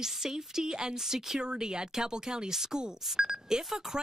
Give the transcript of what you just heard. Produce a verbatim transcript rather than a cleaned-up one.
Safety and security at Cabell County Schools. If a crisis